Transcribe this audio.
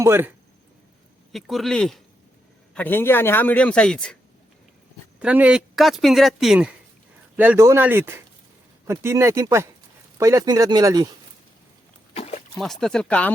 Number. ही कुर्ली, हा ढेंगे आणि हा मीडियम साईज. मित्रांनो, एकाच पिंजऱ्यात तीन. आपल्याला दोन आलीत, पण तीन नाही, तीन पहिल्याच पिंजऱ्यात मिळाली. मस्त, चल काम.